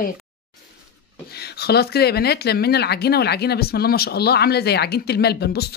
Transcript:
خلاص كده يا بنات لمينا العجينة، والعجينه بسم الله ما شاء الله عامله زي عجينه الملبن. بصوا.